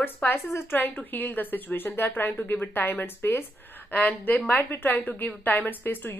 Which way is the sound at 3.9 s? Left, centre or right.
Left.